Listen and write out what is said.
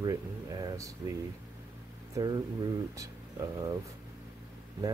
Written as the third root of